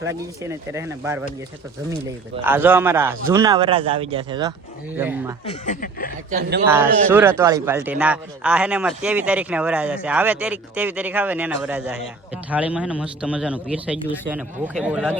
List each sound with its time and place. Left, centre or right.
0.1 s a man's voice: centre
2.4 s a man's voice: centre
5.5 s speech: left
6.3 s speech: right
7.1 s speech: centre